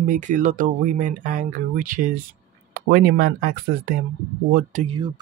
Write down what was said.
Makes a lot of women angry, which is when a man asks them, "What do you